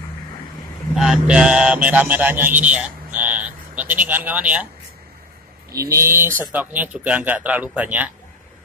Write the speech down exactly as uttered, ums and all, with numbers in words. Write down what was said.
Ada merah-merahnya gini ya. Nah, seperti ini kawan-kawan ya. Ini stoknya juga nggak terlalu banyak.